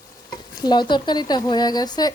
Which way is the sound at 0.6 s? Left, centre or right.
Centre.